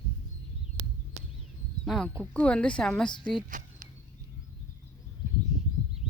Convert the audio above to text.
குக்கு வந்து செம்ம ஸ்வீட்.